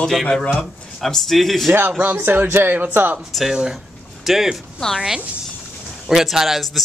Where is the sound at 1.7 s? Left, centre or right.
Right.